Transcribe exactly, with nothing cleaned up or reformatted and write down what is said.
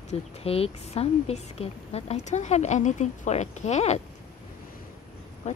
To take some biscuit, but I don't have anything for a cat. What?